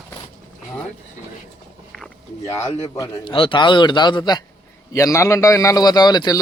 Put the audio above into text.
అవు తాగు, ఒకటి తాగుతా. ఎన్నాళ్ళు ఉంటావు, ఎన్నాళ్ళు పోతావో తెలుసు.